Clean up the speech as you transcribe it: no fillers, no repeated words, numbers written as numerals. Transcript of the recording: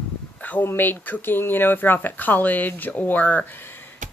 homemade cooking, you know, if you're off at college or